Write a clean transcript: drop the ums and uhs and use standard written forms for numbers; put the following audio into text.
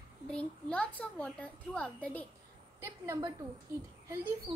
Drink lots of water throughout the day. Tip number 2. Eat healthy food.